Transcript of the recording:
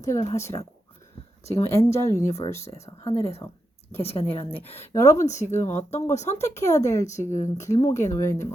선택을 하시라고. 지금 angel universe에서 하늘에서 계시가 내렸네. 여러분 지금 어떤 걸 선택해야 될 지금 길목에 놓여 있는.